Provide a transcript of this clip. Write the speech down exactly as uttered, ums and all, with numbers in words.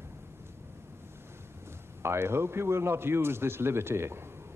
I hope you will not use this liberty.